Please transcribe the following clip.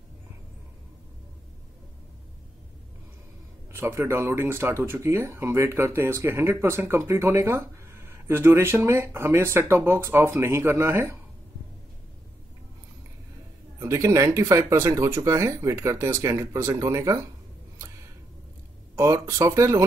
Software downloading start हो चुकी है। हम वेट करते हैं इसके 100% कंप्लीट होने का। इस ड्यूरेशन में हमें set top box of नहीं करना है। देखिए 95% हो चुका है। वेट करते हैं इसके 100% होने का। और सॉफ्टवेयर।